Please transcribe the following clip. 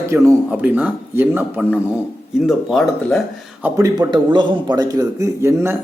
படைக்கணும் அப்படின்னா என்ன பண்ணணும்? இந்த பாடத்தில் அப்படிப்பட்ட உலகம் படைக்கிறதுக்கு என்ன